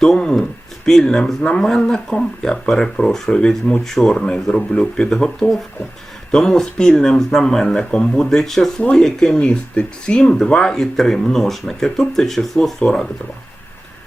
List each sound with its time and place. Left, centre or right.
0.0 s speech: centre
8.8 s speech: centre